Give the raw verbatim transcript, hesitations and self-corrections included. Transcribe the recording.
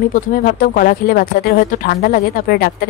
আমি প্রথমে ভাবতাম কলা খেলে বাচ্চাদের হয়তো ঠান্ডা লাগে, তারপরে ডাক্তার।